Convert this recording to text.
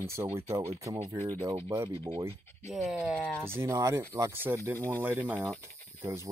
And so we thought we'd come over here to old Bubbie boy. Yeah. Because, you know, I didn't, like I said, didn't want to let him out because